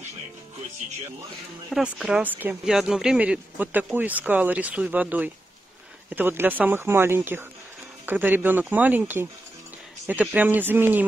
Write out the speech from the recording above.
Раскраски. Я одно время вот такую искала, рисуй водой. Это вот для самых маленьких. Когда ребенок маленький, это прям незаменимо.